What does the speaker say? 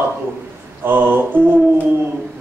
У